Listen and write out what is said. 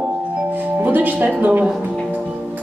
Буду читать новое.